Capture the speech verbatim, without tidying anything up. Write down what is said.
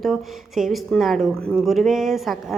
సేవిస్తున్నాడు. గురువే సక.